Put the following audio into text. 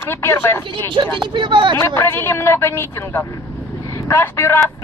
Не первая встреча. Девчонки, не переворачивайте. Мы провели много митингов. Каждый раз.